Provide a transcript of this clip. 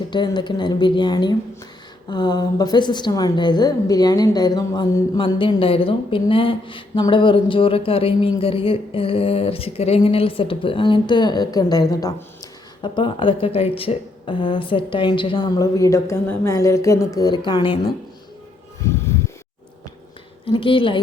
എന്തൊക്കെ ഉണ്ടായിരുന്നു, ബിരിയാണിയും ബഫേ സിസ്റ്റമാണ് ഉണ്ടായത്. ബിരിയാണി ഉണ്ടായിരുന്നു, മന്തി ഉണ്ടായിരുന്നു, പിന്നെ നമ്മുടെ വെറും ചോറ്, കറി, മീൻ കറി, ഇറച്ചിക്കറി, അങ്ങനെയുള്ള സെറ്റപ്പ് അങ്ങനത്തെ ഒക്കെ ഉണ്ടായിരുന്നു കേട്ടോ. അപ്പോൾ അതൊക്കെ കഴിച്ച് സെറ്റായതിന് ശേഷം നമ്മൾ വീടൊക്കെ ഒന്ന് മേലേക്ക് ഒന്ന് കയറി കാണുകയെന്ന്. എനിക്ക് ഈ ലൈവ്.